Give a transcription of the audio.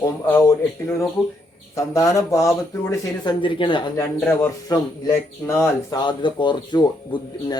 എട്ടിലൂടെ നോക്കൂ, സന്താന ഭാവത്തിലൂടെ ശനി സഞ്ചരിക്കണം. 2.5 വർഷം ലഗ്നാൽ സാധ്യത കുറച്ചു. ബുദ്ധി.